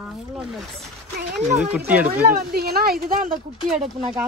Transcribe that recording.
இது குட்டி அடுப்பு. உள்ள வந்தீங்கன்னா இதுதான் அந்த குட்டி அடுப்பு. நான்.